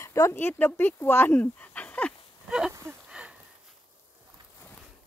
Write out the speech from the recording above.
Don't eat the big one.